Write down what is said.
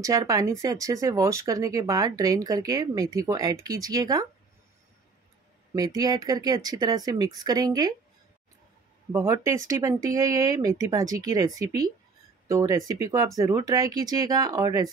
चार पानी से अच्छे से वॉश करने के बाद ड्रेन करके मेथी को ऐड कीजिएगा। मेथी ऐड करके अच्छी तरह से मिक्स करेंगे। बहुत टेस्टी बनती है ये मेथी भाजी की रेसिपी। तो रेसिपी को आप ज़रूर ट्राई कीजिएगा और।